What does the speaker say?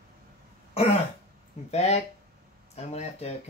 In fact, I'm going to have to